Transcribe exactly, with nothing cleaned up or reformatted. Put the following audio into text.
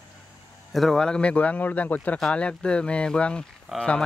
එතකොට ඔයාලගේ මේ ගොයන් වල දැන් කොච්චර කාලයක්ද මේ ගොයන්?